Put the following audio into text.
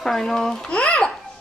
Final.